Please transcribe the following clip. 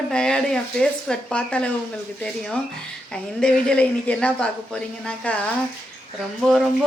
Tired. என் face cut பார்த்தாலே உங்களுக்கு தெரியும். இந்த வீடியோவில் இன்றைக்கி என்ன பார்க்க போகிறீங்கனாக்கா, ரொம்ப ரொம்ப.